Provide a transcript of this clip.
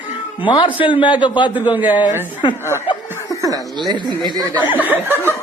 Marshal மேக்க பாத்துக்கோங்க.